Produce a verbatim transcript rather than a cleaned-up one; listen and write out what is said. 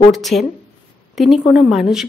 পড়ছেন তিনি কোনো মানুষ।